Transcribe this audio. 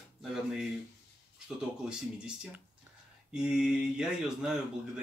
Наверное, что-то около 70. И я ее знаю благодаря